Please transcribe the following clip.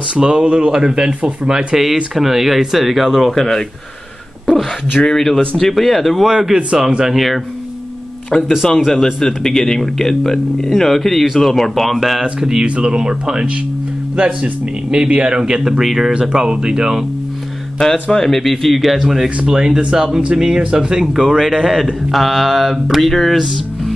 Slow, a little uneventful for my taste. Kind of, like I said, it got a little kind of like dreary to listen to. But yeah, there were good songs on here. Like the songs I listed at the beginning were good, but you know, it could have used a little more bombast, could have used a little more punch. But that's just me. Maybe I don't get the Breeders. I probably don't. That's fine. Maybe if you guys want to explain this album to me or something, go right ahead. Breeders.